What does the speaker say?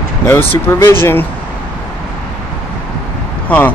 No supervision. Huh.